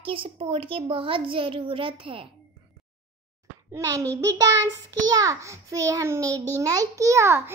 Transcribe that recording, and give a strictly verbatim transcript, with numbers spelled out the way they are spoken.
की सपोर्ट की बहुत ज़रूरत है। मैंने भी डांस किया, फिर हमने डिनर किया।